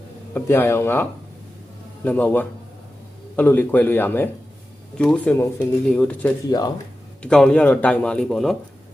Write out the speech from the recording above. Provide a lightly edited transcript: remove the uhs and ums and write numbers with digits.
အပြာရောင်က number 1အဲ့လိုလေးခွဲလို့ရမယ်။ကြိုးစင်ပုံစင်လေးလေးကိုတစ်ချက်ကြည့်အောင်။ဒီကောင်လေးကတော့တိုင်မာလေးပေါ့နော်။